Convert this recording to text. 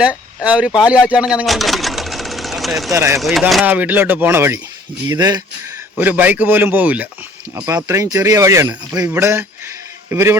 ഒരു പാല് കാച്ചാണ് ഞാൻ നിങ്ങളെ മുന്നിൽ എത്തിക്കുന്നത്. അവിടെ എത്താറായി. അപ്പോൾ ഇതാണ് ആ വീട്ടിലോട്ട് പോണ വഴി. ഇത് ഒരു ബൈക്ക് പോലും പോവില്ല. അപ്പോൾ അത്രയും ചെറിയ വഴിയാണ്. അപ്പോൾ ഇവിടെ ഇവരിവിടെ.